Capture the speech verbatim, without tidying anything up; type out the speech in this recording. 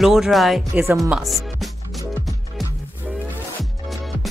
Blow dry is a must.